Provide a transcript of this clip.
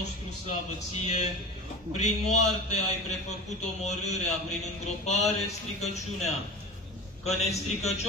Nostru, slavă ție, prin moarte ai prefăcut omorârea, prin îngropare stricăciunea, că nestricăcios.